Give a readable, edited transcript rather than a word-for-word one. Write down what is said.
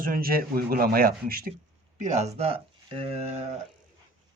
Önce uygulama yapmıştık. Biraz da